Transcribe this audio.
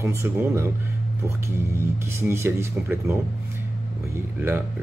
30 secondes, hein, pour qu'il s'initialise complètement. Vous voyez, là,